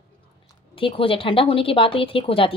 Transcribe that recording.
Thick हो जाए, ठंडा होने के बाद तो ये थिक हो जाती।